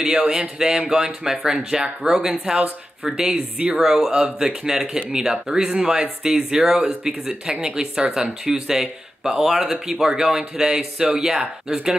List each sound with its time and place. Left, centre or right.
0.0 s speech: centre
3.8 s speech: centre